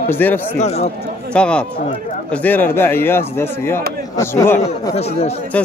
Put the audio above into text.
اش دايرة في السنة؟ تاغاط. اش دايرة؟ رباعية، سداسيه، الجموع؟ تسداس.